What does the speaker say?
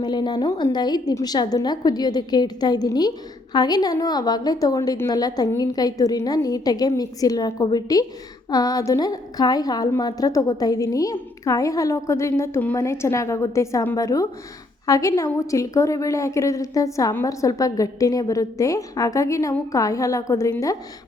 ಆಮೇಲೆ ನಾನು ಒಂದು 5 ನಿಮಿಷ ಅದನ್ನು ಕುದಿಯೋದಕ್ಕೆ ಇಡ್ತಾಯಿದ್ದೀನಿ. ಹಾಗೆ ನಾನು ಆವಾಗಲೇ ತೊಗೊಂಡಿದ್ನಲ್ಲ ತೆಂಗಿನಕಾಯಿ ತುರಿನ ನೀಟಾಗಿ ಮಿಕ್ಸಿಲಿ ಹಾಕೊಬಿಟ್ಟು ಅದನ್ನು ಕಾಯಿ ಹಾಲು ಮಾತ್ರ ತೊಗೋತಾ ಇದ್ದೀನಿ. ಕಾಯಿ ಹಾಲು ಹಾಕೋದ್ರಿಂದ ತುಂಬಾ ಚೆನ್ನಾಗಾಗುತ್ತೆ ಸಾಂಬಾರು. ಹಾಗೆ ನಾವು ಚಿಲ್ಕೋರೆ ಬೇಳೆ ಹಾಕಿರೋದ್ರಿಂದ ಸಾಂಬಾರು ಸ್ವಲ್ಪ ಗಟ್ಟಿನೇ ಬರುತ್ತೆ. ಹಾಗಾಗಿ ನಾವು ಕಾಯಿ ಹಾಲು ಹಾಕೋದ್ರಿಂದ.